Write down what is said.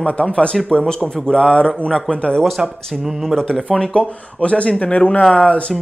Tan fácil podemos configurar una cuenta de WhatsApp sin un número telefónico, o sea, sin tener una